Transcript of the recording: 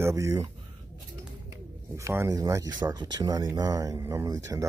You find these Nike socks for $2.99, normally $10.